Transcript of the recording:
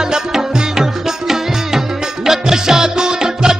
پورې نښتې. لکه شادو د.